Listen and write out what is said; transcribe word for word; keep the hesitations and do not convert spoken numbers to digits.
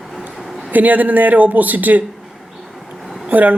ഇനി അതിന് നേരെ ഓപ്പോസിറ്റ് ഒരാൾ.